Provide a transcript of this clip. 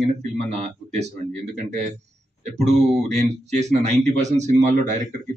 Film అని నా ఉద్దేశం అండి. ఎందుకంటే ఎప్పుడు నేను చేసిన 90% సినిమాల్లో డైరెక్టర్కి.